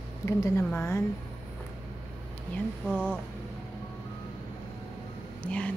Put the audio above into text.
Ganda naman. Yan po. Yan.